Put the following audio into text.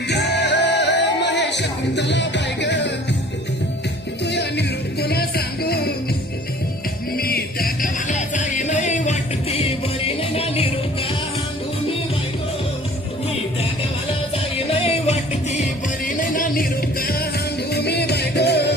Mahesh Shakuntala bye ग, तुया निरूप कोणा सांगू, मी त्या गावाला जाई नाही वाटती बरी नाही ना निरूप का हांगू मी बायको. मी त्या गावाला जाई नाही वाटती बरी नाही ना निरूप का हांगू मी बायको.